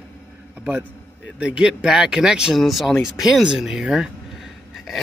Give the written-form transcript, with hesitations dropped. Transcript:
But they get bad connections on these pins in here.